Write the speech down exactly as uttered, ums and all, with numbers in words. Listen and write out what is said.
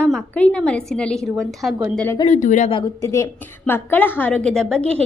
ಮಕ್ಕಳಿನ ಮನಸ್ಸಿನಲ್ಲಿ ಇರುವಂತಹ ಗೊಂದಲಗಳು ದೂರವಾಗುತ್ತದೆ. ಮಕ್ಕಳ ಆರೋಗ್ಯದ ಬಗ್ಗೆ.